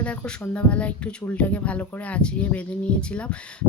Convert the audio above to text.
দেখো সন্ধ্যাবেলা একটু চুলটাকে ভালো করে আঁচড়িয়ে বেঁধে নিয়েছিলাম।